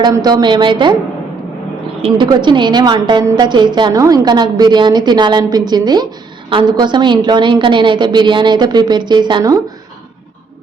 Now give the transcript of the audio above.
మేమైతే ఇంటికి వచ్చి నేనే వంట అంతా చేశాను. ఇంకా నాకు బిర్యానీ తినాలనిపించింది, అందుకోసమే ఇంట్లోనే ఇంకా నేనైతే బిర్యానీ అయితే ప్రిపేర్ చేశాను.